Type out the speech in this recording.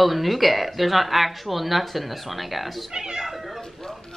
Oh, nougat. There's not actual nuts in this one, I guess.